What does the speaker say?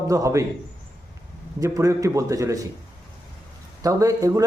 হবেই যে প্রয়োগটি বলতে চলেছি। তবে এগুলো।